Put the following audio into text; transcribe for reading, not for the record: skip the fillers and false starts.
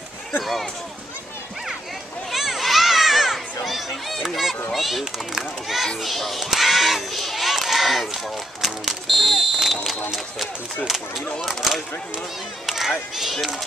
Garage. Tell you what though, I did. I mean, that was a good product. Period. I noticed all kinds of change when I was on that stuff consistently. You know what? When I was drinking those things, I didn't.